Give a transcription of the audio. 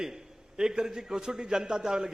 एक तऱ्हेची कसोटी जनता त्यावेळेला.